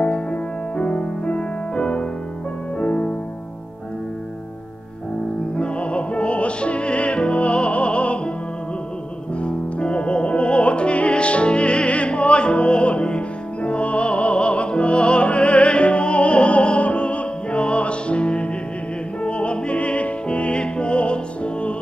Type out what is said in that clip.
名も知らぬ遠き島より流れよるヤシの実ひとつ。